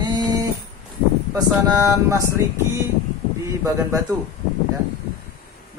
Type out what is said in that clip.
Ini pesanan Mas Riki di Bagan Batu ya.